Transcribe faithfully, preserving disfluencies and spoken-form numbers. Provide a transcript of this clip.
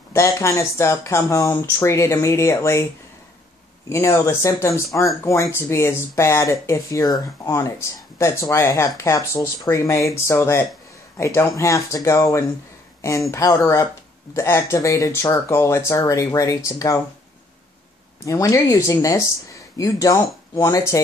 That kind of stuff, come home, treat it immediately. You know, the symptoms aren't going to be as bad if you're on it. That's why I have capsules pre-made so that I don't have to go and, and powder up the activated charcoal. It's already ready to go. And when you're using this, you don't want to take